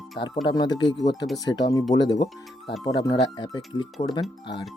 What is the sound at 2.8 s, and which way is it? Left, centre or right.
Speech, centre.